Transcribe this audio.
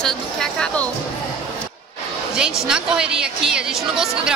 Achando que acabou. Gente, na correria aqui, a gente não conseguiu gravar.